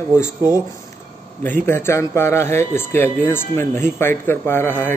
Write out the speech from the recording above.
वो इसको नहीं पहचान पा रहा है, इसके अगेंस्ट में नहीं फाइट कर पा रहा है।